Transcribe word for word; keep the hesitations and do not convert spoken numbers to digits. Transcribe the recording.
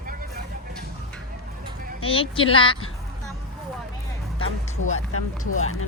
ยังกินละ ตำถั่วแม่ ตำถั่วตำถั่วนั่น.